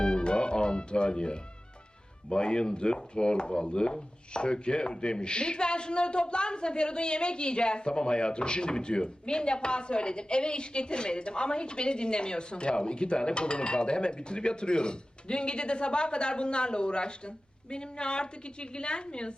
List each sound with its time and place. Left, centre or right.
0.0 s music: left
2.3 s a man's voice: left